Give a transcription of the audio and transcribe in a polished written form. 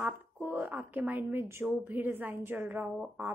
आपको आपके माइंड में जो भी डिज़ाइन चल रहा हो आप।